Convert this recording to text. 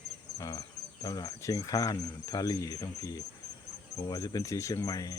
สำหรับเชียงคาน ท่าลี่ ทางพี้ บ่ว่าจะเป็นศรีเชียงใหม่